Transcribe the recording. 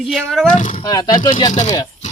બરોબર. હા, તાર તો જ્યાં તમે.